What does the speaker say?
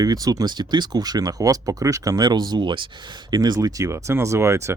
При відсутності тиску в шинах у вас покришка не роззулась і не злетіла. Це називається.